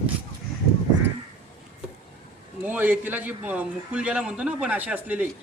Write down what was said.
तिला जी मुकुल ज्याला म्हणतो ना आपण, असे असलेले.